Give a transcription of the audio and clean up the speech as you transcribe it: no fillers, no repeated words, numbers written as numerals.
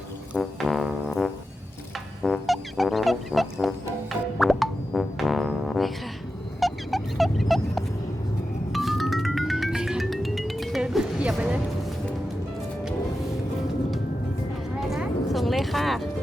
ไปค่ะ ไปค่ะ เดินเหยียบไปเลย ส่งเลยค่ะ